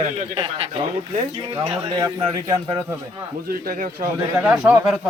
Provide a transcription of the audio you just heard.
রং উঠলে? রং উঠলে আপনার রিটার্ন ফেরত হবে। মজুরি টাকা সহ? মজুরি টাকা সহ ফেরত।